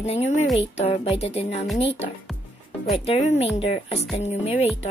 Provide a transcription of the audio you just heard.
The numerator by the denominator. Write the remainder as the numerator.